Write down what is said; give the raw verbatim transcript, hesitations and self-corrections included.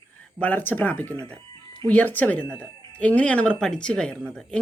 വളർച്ച പ്രാപിക്കുന്നത്, ഉയർച്ച വരുന്നത്, എങ്ങനെയാണ് അവർ പഠിച്ചു കയറുന്നത്?